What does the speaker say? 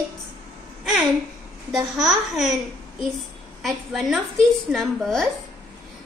And the hour hand is at one of these numbers.